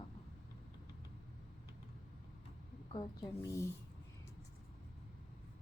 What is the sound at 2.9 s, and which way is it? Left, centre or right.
Speech, centre.